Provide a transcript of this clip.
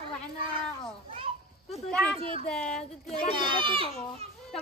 玩呢哦，哥哥姐姐的哥哥呀。这个是什么？